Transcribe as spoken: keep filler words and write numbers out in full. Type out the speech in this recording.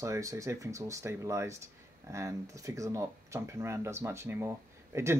So, so everything's all stabilized and the figures are not jumping around as much anymore. It didn't.